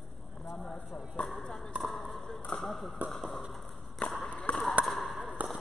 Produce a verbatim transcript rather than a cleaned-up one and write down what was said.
No, I mean, that's probably What time they start on Wednesday? Not till seven thirty.